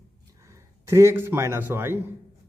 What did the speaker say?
Three x minus y.